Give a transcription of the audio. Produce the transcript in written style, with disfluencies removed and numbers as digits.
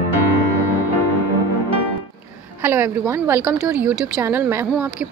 Hello everyone, welcome to our YouTube channel. मैं हूं आपकी।